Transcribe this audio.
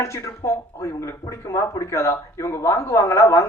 நினச்சிட்டு இருப்போம், ஓ இவங்களுக்கு பிடிக்குமா பிடிக்காதா, இவங்க வாங்குவாங்களா வாங்க.